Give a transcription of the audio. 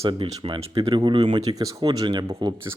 Більш-менш. Підрегулюємо тільки сходження, бо хлопці.